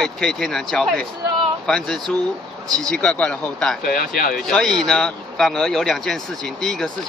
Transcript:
可以天然交配，繁殖出奇奇怪怪的后代。对，所以呢，反而有两件事情，第一个事情。